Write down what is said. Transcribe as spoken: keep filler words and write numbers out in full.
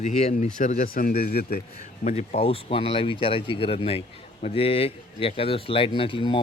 हे निसर्ग संदेश देते, म्हणजे पाऊस कोणाला विचारायची गरज नाही. म्हणजे एखाद्या दिवस लाईट नसली.